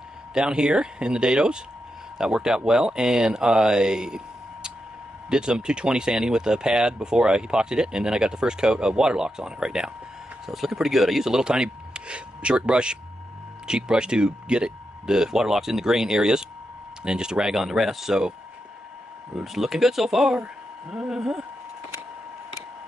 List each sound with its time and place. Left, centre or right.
0.3 s speech: centre
5.3 s speech: centre
19.3 s speech: centre